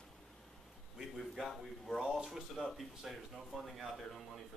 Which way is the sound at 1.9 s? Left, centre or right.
Centre.